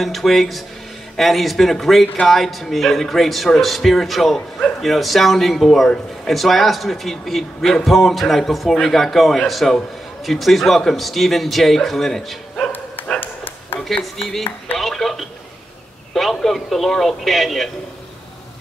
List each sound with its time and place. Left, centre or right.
0.0 s speech: centre
13.2 s dog: left
13.7 s a man's voice: centre